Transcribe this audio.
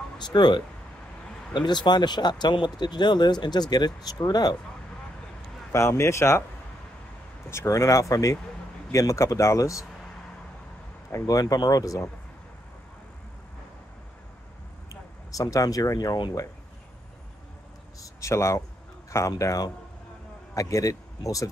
Screw it. Let me just find a shop, tell them what the deal is, and just get it screwed out. Found me a shop. They're screwing it out for me. Give them a couple dollars. I can go ahead and put my rotors on. Sometimes you're in your own way. Just chill out, calm down. I get it. Most of the